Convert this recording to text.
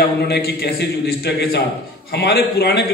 उन्होंने कि कैसे युधिष्ठिर के साथ हमारे पुराने।